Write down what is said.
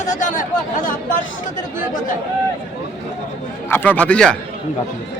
আপনার ভাতিজা?